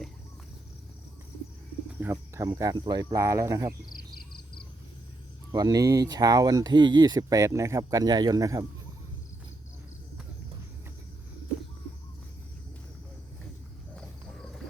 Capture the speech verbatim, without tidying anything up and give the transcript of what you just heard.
นะครับทำการปล่อยปลาแล้วนะครับ วันนี้เช้าวันที่ ยี่สิบแปด นะครับ กันยายนนะครับ